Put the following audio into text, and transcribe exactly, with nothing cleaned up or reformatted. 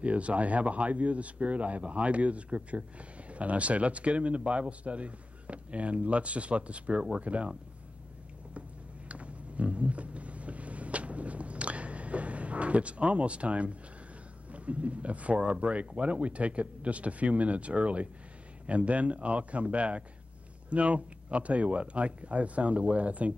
Is I have a high view of the Spirit, I have a high view of the Scripture, and I say, let's get him into Bible study, and let's just let the Spirit work it out. Mm-hmm. It's almost time for our break. Why don't we take it just a few minutes early, and then I'll come back. No, I'll tell you what, I, I have found a way, I think,